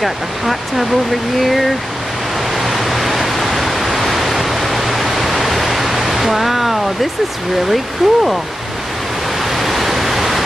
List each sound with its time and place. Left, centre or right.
0.0 s speech: centre
2.5 s pink noise: centre
7.7 s speech: centre
9.5 s pink noise: centre